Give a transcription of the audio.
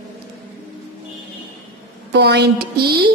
Point E.